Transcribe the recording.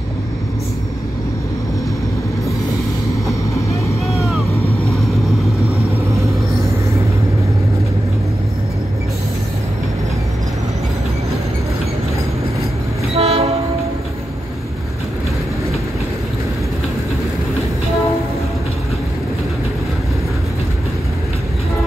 (no speech)